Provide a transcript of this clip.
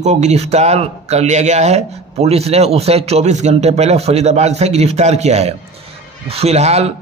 को गिरफ्तार कर लिया गया है। पुलिस ने उसे 24 घंटे पहले फरीदाबाद से गिरफ्तार किया है। फिलहाल।